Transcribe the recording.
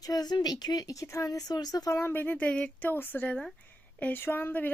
Çözdüm de iki tane sorusu falan beni delirtti o sırada. Şu anda biraz